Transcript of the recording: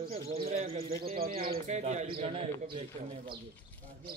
घूम रहे हैं बेटे ने आज कह दिया जाना है। करने।